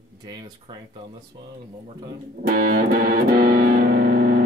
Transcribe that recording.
Gain is cranked on this one. One more time.